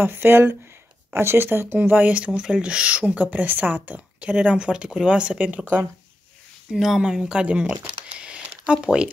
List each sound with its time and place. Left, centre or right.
0.1 s speech: right
2.1 s a woman's voice: right
4.3 s a woman's voice: centre
6.7 s speech: centre
7.4 s a sound: right
8.8 s speech: centre